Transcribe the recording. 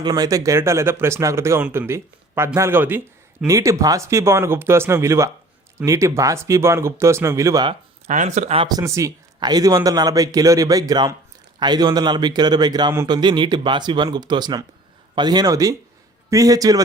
అయితే గరిట లేదా ప్రశ్నాకృతిగా ఉంటుంది. 14వది, నీటి బాష్పీభవన గుప్తోష్ణం విలువ. నీటి బాష్పీభవన గుప్తోష్ణం విలువ answer option C 540 calorie by gram. 540 calorie by gram ఉంటుంది నీటి బాష్పీభవన గుప్తోష్ణం. 15వది, pH విలువ.